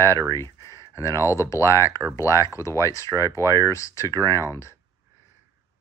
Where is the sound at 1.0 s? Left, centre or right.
Left.